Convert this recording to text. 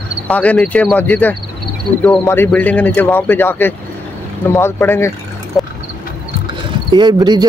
आगे नीचे मस्जिद है जो हमारी बिल्डिंग है नीचे, वहाँ पे जाके नमाज़ पढ़ेंगे। ये ब्रिज।